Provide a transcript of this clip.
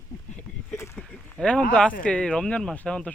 এখন তো আজকে এই রমজান মাস, এখন তো।